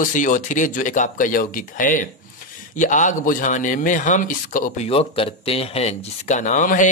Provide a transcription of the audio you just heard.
CO3 जो एक आपका यौगिक है, ये आग बुझाने में हम इसका उपयोग करते हैं, जिसका नाम है।